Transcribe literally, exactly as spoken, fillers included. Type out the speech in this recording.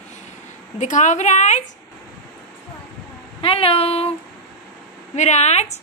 दिखाओ विराज। हेलो विराज।